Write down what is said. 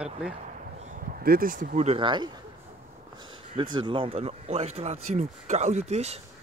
Het ligt. Dit is de boerderij. Dit is het land. En om even te laten zien hoe koud het is.